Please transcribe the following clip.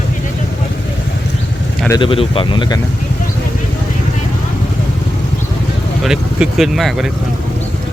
อ่ะเดี๋ยวเดินไปดูฝั่งนู้นแล้วกันนะ วันนี้คึกคืนมากวันนี้คน